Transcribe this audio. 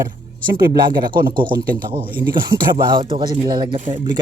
Siyempre vlogger ako, nagko-content ako. Hindi ko ng trabaho to kasi nilalagnat na.